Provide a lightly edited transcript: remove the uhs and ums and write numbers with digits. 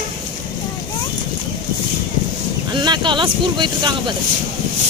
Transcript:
அண்ணா அக்காவெல்லாம் school போயிட்டு இருக்காங்க பாரு.